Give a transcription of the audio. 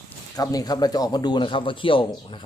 ครับนี่ครับเราจะออกมาดูนะครับว่าเขี้ยวนะครับ